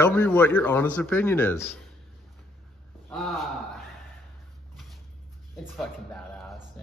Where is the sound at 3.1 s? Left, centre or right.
Centre.